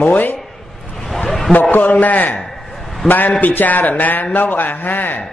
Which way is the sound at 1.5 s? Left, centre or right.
Left.